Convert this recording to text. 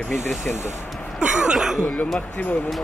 3.300. Lo máximo que podemos.